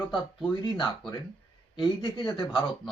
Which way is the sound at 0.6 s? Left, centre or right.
Centre.